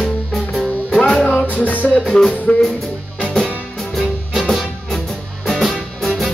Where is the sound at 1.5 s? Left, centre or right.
Left.